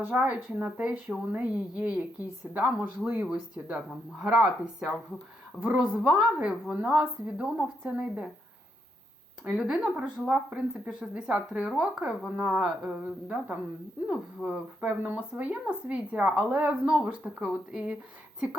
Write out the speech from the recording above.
Незважаючи на те, що у неї є якісь, да, можливості, да, там, гратися в розваги, вона свідомо в це не йде. Людина прожила, в принципі, 63 роки, вона да, там, ну, в певному своєму світі, але знову ж таки, от і цікаво.